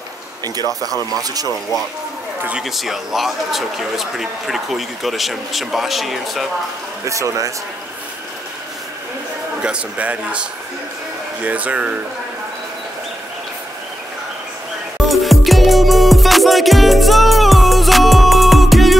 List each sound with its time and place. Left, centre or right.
0.6 s speech: right
2.6 s speech: centre
7.1 s a man's voice: right
9.6 s speech: centre
11.4 s speech: centre
15.0 s music: centre